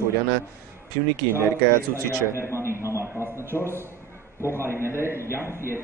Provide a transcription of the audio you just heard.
Գրիգորյանը Փյունիկի ներկայացուցիչը։ Հերմանի համար 14 փոխարինել է Յան։